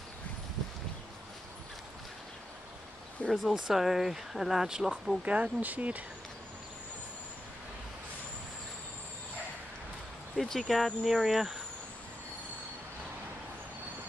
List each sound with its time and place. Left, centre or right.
3.3 s speech: centre
3.5 s speech: centre
5.2 s speech: right
10.3 s speech: centre